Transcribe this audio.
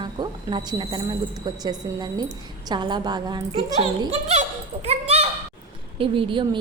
నాకు నా చిన్నతనమే గుర్తుకొచ్చేసిందండి. చాలా బాగా అనిపించింది. ఈ వీడియో.